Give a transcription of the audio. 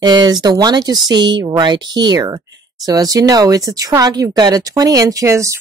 is the one that you see right here. So as you know, it's a truck. You've got a 20 inches.